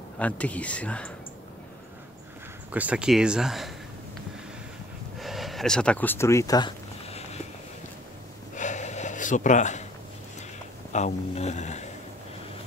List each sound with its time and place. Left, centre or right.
0.2 s speech: centre
2.7 s speech: centre
5.2 s a sound: centre; by 7.2 s left
8.5 s gasp: left
10.9 s speech: left